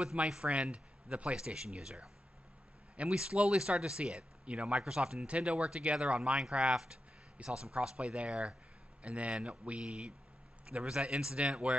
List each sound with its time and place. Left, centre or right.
0.0 s speech: centre
6.7 s speech: centre